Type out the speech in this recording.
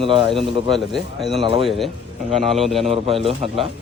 500 రూపాయలు అది, 540 అది, ఇంకా 480 రూపాయలు అట్లా.